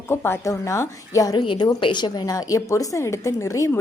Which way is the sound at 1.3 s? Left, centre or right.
Left.